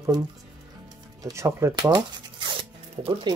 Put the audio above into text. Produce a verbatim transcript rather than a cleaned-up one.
Open the chocolate bar. The good thing.